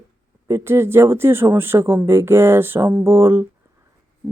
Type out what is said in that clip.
পেটের যাবতীয় সমস্যা কমবে, গ্যাস, অম্বল।